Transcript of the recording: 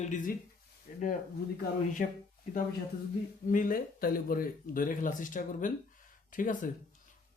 Digit. এটা যদি কারো হিসাব কিতাবের সাথে যদি মিলে তাহলে পরে ধরে খেলার চেষ্টা করবেন, ঠিক আছে।